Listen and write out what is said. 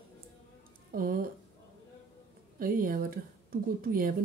है। यहाँबाट 2को 2 यहाँ पनि।